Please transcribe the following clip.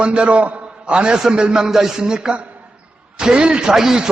대로 안 해서 멸망자 있습니까? 제일 자기.